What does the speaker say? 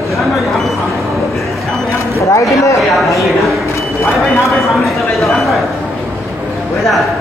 Right में। भाई भाई यहाँ पे सामने।